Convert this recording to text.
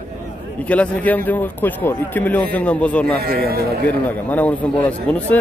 Ikkalasiniki ham demak qo'chqor. 2 million so'mdan bozor narx bergan, demak berilmagan. Mana unisini bolasi, bunisi.